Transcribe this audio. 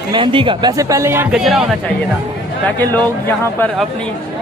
मेहंदी का। वैसे पहले यहाँ गजरा होना चाहिए था ताकि लोग यहाँ पर अपनी।